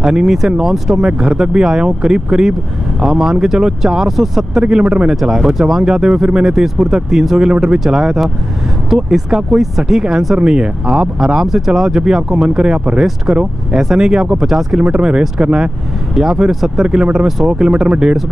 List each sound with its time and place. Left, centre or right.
0.0 s speech: centre
5.1 s speech: centre; by 13.7 s right
13.7 s speech: centre
14.8 s speech: right
16.8 s speech: right